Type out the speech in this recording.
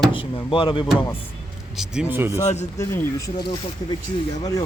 Yani bu arabayı bulamazsın. Ciddi mi söylüyorsun? Sadece dediğim gibi şurada ufak tefek çizgiler var, yok.